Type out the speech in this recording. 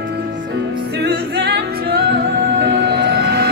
Through that door.